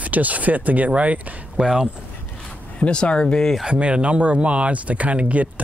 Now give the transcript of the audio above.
just fit to get right. Well, in this RV, I've made a number of mods to kind of get